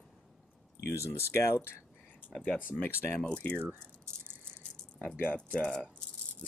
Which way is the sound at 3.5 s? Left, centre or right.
Right.